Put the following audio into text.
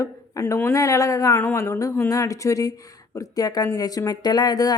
2-3 ഇലകളൊക്കെ കാണും. അതുകൊണ്ട് ഒന്ന് അടിച്ചൊരു വൃത്തിയാക്കാമെന്ന് വിചാരിച്ചു. മെറ്റലായത്.